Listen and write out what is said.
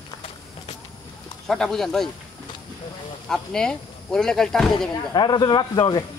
শর্টটা বুঝেন ভাই, আপনি ওর এলাকায় টান দিয়ে দেবেন। হ্যাঁ, এটা লাগতে দাও আগে।